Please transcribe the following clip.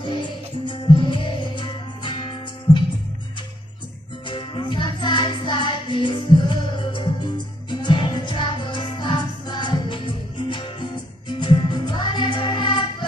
Sometimes life is good, whenever troubles comes my way. Whatever happens.